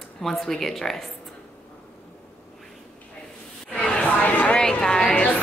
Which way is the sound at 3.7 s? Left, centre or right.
Left.